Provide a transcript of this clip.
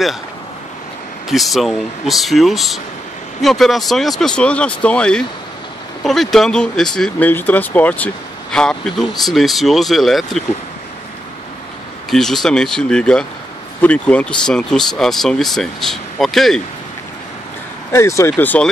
Que são os fios em operação, e as pessoas já estão aí aproveitando esse meio de transporte rápido, silencioso, elétrico, que justamente liga, por enquanto, Santos a São Vicente. Ok? É isso aí, pessoal.